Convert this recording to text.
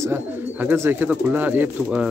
حاجات زي كده كلها إيه بتبقى.